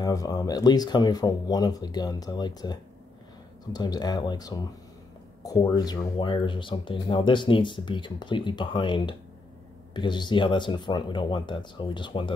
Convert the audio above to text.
Have at least coming from one of the guns. I like to sometimes add like some cords or wires or something. Now this needs to be completely behind because you see how that's in front. We don't want that, so we just want that.